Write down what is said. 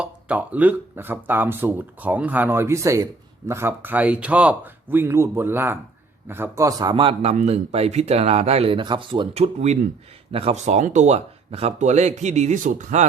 เจาะลึกนะครับตามสูตรของฮานอยพิเศษนะครับ ใครชอบวิ่งลูดบนล่างนะครับ ก็สามารถนำหนึ่งไปพิจารณาได้เลยนะครับ ส่วนชุดวินนะครับ2ตัวนะครับ ตัวเลขที่ดีที่สุด